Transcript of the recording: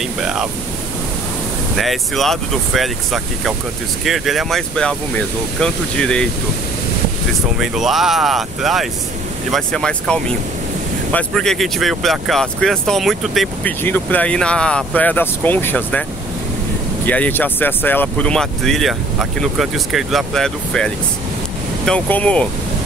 Bravo. Né, esse lado do Félix aqui, que é o canto esquerdo, ele é mais bravo mesmo. O canto direito, vocês estão vendo lá atrás, ele vai ser mais calminho. Mas por que que a gente veio pra cá? As crianças estão há muito tempo pedindo pra ir na Praia das Conchas, né? Que a gente acessa ela por uma trilha aqui no canto esquerdo da Praia do Félix. Então, como